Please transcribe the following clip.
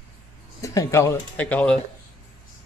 太高了，太高了。